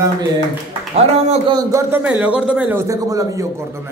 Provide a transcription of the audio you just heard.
También. Ahora vamos con Cortomelo. Cortomelo, ¿usted cómo la vio, Cortomelo?